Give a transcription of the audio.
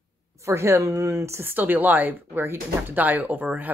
for him to still be alive, where he didn't have to die over